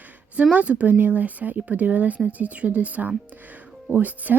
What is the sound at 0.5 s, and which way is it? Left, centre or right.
Speech, right.